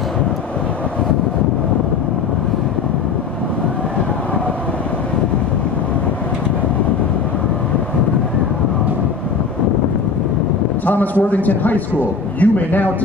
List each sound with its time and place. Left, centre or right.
11.2 s a man's voice: left